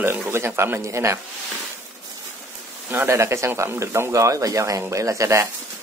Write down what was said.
Lượng của cái sản phẩm này như thế nào. Nó đây là cái sản phẩm được đóng gói và giao hàng bởi Lazada.